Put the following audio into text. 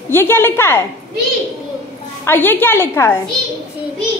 ये क्या लिखा है? बी। और ये क्या लिखा है? सी। बी।